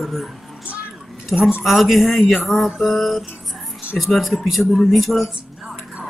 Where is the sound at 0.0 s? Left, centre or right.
Centre.